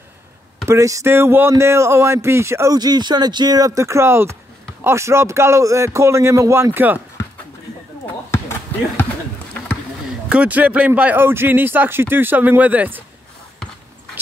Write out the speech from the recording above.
But it's still 1-0 Owain Beach. OG trying to cheer up the crowd. Osh Rob Gallo calling him a wanker. Good dribbling by OG. Needs to actually do something with it.